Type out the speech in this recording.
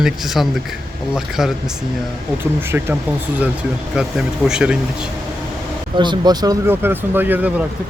Güvenlikçi sandık. Allah kahretmesin ya. Oturmuş reklam panosu düzeltiyor. Goddammit, boş yere indik. Kardeşim, başarılı bir operasyon daha geride bıraktık.